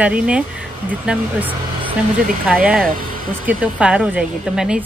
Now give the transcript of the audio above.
ने जितना उसने मुझे दिखाया है उसके तो फायर हो जाएगी। तो मैंने।